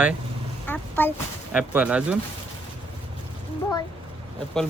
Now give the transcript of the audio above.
काय? Apple. Apple. अजून? Ball. Apple.